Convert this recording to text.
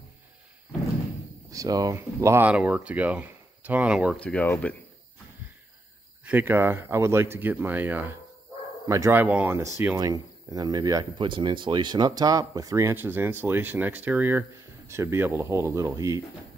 So a lot of work to go, ton of work to go, but I think I would like to get my drywall on the ceiling, and then maybe I could put some insulation up top with 3 inches of insulation exterior. Should be able to hold a little heat.